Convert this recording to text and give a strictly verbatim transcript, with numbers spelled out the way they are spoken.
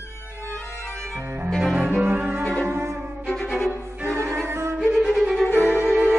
(no speech)